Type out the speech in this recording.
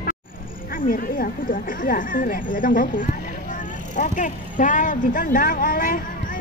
Amir, iya, kudu. Iya, bener ya. Iya, tonggoku. Oke, bal ditendang oleh.